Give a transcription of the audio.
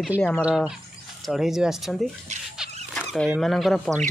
ଆମର ଚଢ଼େଇ ଯେଉଁ ଆସିଛନ୍ତି, ତ ଏମାନଙ୍କର ପଞ୍ଜୁରୀ।